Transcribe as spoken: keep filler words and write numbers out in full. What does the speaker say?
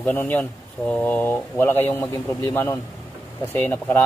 Ganun yon. So wala kayong maging problema nun kasi napakarami.